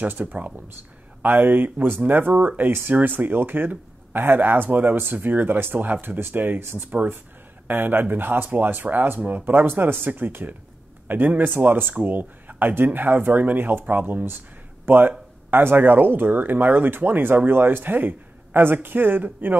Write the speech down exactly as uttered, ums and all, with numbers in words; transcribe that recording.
Digestive problems. I was never a seriously ill kid. I had asthma that was severe that I still have to this day since birth, and I'd been hospitalized for asthma, but I was not a sickly kid. I didn't miss a lot of school. I didn't have very many health problems, but as I got older, in my early twenties, I realized, hey, as a kid, you know,